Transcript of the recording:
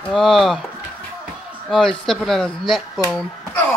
Oh, he's stepping on his neck bone.